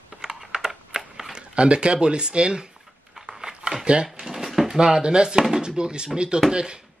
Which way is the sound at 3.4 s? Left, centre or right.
Centre.